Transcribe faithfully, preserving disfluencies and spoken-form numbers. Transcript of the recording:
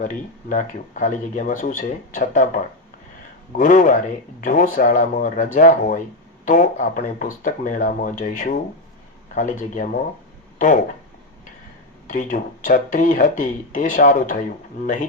કરી નાખ્યું. ખાલી જગ્યામાં શું છે? છતાં પણ. ગુરુવારે જો શાળામાં રજા હોય તો આપણે પુસ્તક મેળામાં જઈશું. ખાલી જગ્યામાં તો. ત્રીજું, છત્રી હતી તે સારું થયું, નહીં.